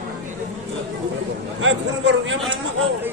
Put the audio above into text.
Hai, khuru barung ya ma.